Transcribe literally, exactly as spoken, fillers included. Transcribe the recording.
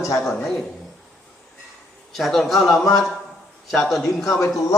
ใช้ตอนไหน ใช้ตอนเข้าละหมาดใช้ตอนยืนเข้าไปตุล